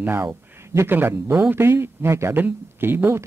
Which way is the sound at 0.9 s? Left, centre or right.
Right.